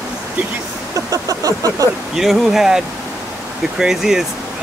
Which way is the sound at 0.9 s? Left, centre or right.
Right.